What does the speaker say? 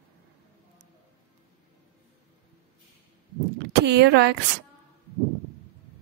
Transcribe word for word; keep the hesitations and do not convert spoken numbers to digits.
T-Rex.